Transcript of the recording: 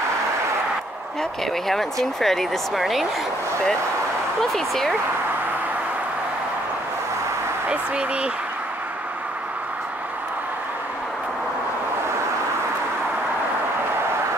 Okay, we haven't seen Freddie this morning, but Fluffy's here. Hi, sweetie.